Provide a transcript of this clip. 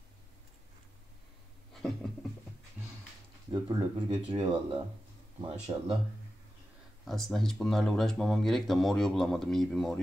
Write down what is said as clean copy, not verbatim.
Löpür löpür götürüyor vallahi. Maşallah. Aslında hiç bunlarla uğraşmamam gerek de moryo bulamadım, iyi bir moryo.